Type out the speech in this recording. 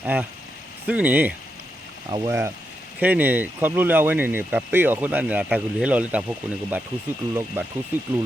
သုးန့ၣ် အဝဲ ခဲအံၤန့ၣ် ခီဖျိလၢအဝဲန့ၣ်န့ၣ် ပှၤပ့းအီၤအဃိသတးန့ၣ် တၢ်ကလုၢ်ဟဲလီၤလၢတၢ်ဖီခိၣ်န့ၣ် ကဘၣ်ထူသုးကျိၤလီၤ ကဘၣ်ထူသုးကျိၤ